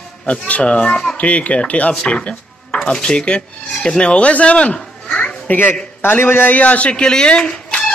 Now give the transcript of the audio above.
अच्छा ठीक है, ठीक, अब ठीक है, अब ठीक है। कितने हो गए? 7। ठीक है, ताली बजाइए आशिक के लिए।